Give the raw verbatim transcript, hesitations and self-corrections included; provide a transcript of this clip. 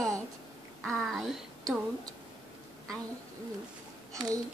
I don't I hate.